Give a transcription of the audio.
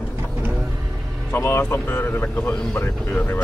Samaa on pyöritellä, kun se on ympäri pyörivä.